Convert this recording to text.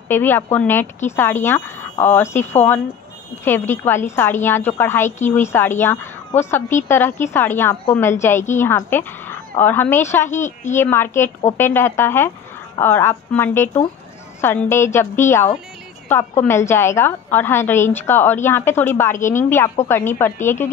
पे भी आपको नेट की साड़ियाँ और शिफॉन फैब्रिक वाली साड़ियाँ, जो कढ़ाई की हुई साड़ियाँ, वो सभी तरह की साड़ियाँ आपको मिल जाएगी यहाँ पे। और हमेशा ही ये मार्केट ओपन रहता है और आप Monday to Sunday जब भी आओ तो आपको मिल जाएगा और हर रेंज का। और यहाँ पे थोड़ी बार्गेनिंग भी आपको करनी पड़ती है क्योंकि।